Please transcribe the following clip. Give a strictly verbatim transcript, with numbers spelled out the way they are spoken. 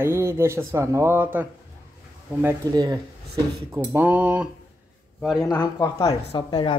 Aí, deixa sua nota. Como é que ele, se ele ficou bom. Agora nós vamos cortar ele. Só pegar.